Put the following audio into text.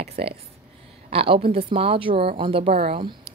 Access. I opened the small drawer on the burrow.